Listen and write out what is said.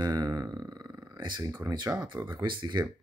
essere incorniciato da questi che